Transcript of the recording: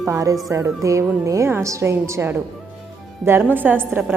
పారేశాడు, దేవుణ్ణే ఆశ్రయించాడు. ధర్మశాస్త్ర.